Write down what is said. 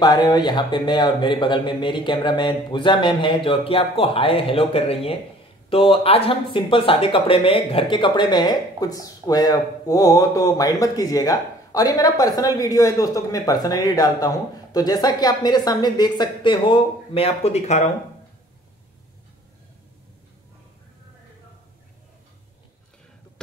पा रहे हो यहाँ पे मैं और मेरे बगल में मेरी कैमरामैन पूजा मैम है जो कि आपको हाय हेलो कर रही है। तो आज हम सिंपल सादे कपड़े में, घर के कपड़े में है, कुछ वो हो तो माइंड मत कीजिएगा। और ये मेरा पर्सनल वीडियो है दोस्तों कि मैं पर्सनली डालता हूँ। तो जैसा कि आप मेरे सामने देख सकते हो, मैं आपको दिखा रहा हूँ।